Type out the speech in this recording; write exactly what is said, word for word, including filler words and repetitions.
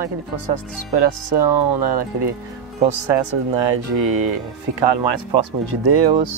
Naquele processo de superação, né, naquele processo, né, de ficar mais próximo de Deus.